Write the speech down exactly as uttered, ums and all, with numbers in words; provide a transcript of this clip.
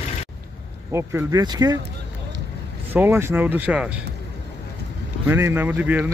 Opel Бечке, солаш наваду шаш. Ман ин намуди берун.